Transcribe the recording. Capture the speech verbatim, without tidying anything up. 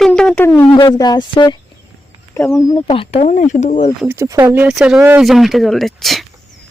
তিনটে মতো নিম গাছ গাছে তেমন কোনো পাতাও নেই, শুধু অল্প কিছু ফলই আছে। আর ওই যে মাঠে জল দিচ্ছে।